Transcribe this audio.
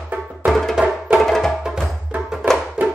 (no speech)